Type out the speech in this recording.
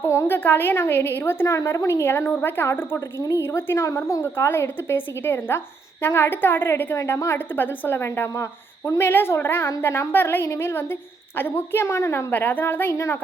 அப்போ உங்கள் காலையே நாங்கள் 24 மணி நேரமும் நீங்கள் 700 ரூபாய்க்கு ஆர்டர் போட்டிருக்கீங்கன்னு 24 மணி நேரமும் உங்கள் காலை எடுத்து பேசிக்கிட்டே இருந்தால் நாங்கள் அடுத்த ஆர்டர் எடுக்க வேண்டாமா? அடுத்து பதில் சொல்ல வேண்டாமா? உண்மையிலே சொல்கிறேன், அந்த நம்பரில் இனிமேல் வந்து அது முக்கியமான நம்பர். அதனால தான் இன்னும் நான்.